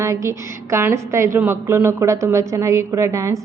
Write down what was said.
ಕಾಣಿಸ್ತಾ ಇದ್ರು. ಮಕ್ಕಳು ಕೂಡ ತುಂಬ ಚೆನ್ನಾಗಿ ಕೂಡ ಡ್ಯಾನ್ಸ್.